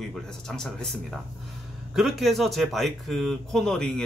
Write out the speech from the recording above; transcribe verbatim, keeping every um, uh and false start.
구입을 해서 장착을 했습니다. 그렇게 해서 제 바이크 코너링에